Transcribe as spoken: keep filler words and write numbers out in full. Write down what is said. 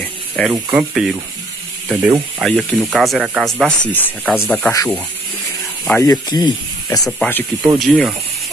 Era o canteiro, entendeu? Aí aqui no caso era a casa da Cici, a casa da cachorra. Aí aqui, essa parte aqui todinha,